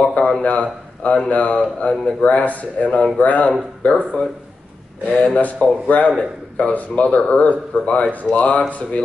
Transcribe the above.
On the grass and on ground barefoot, and that's called grounding because Mother Earth provides lots of